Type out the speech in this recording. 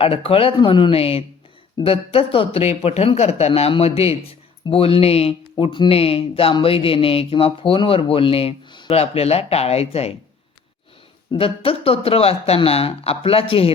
अडखळत म्हणू नयेत. दत्तस्तोत्रे पठण करताना मध्येच बोलणे, उठणे, जांभई देणे किंवा फोनवर बोलणे आपल्याला टाळायचं आहे. दत्तस्तोत्र वाचताना आपला चेहरा.